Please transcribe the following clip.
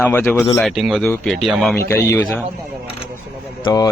આ બાજુ બધું લાઇટિંગ બધું પેટીએમાં મુકાઈ ગયું છે. તો.